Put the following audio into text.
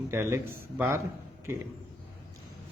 Del x bar K.